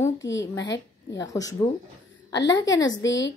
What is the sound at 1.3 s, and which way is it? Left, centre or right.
A woman's voice, centre.